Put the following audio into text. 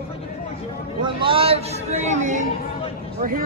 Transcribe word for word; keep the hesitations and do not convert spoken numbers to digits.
We're live streaming. We're here.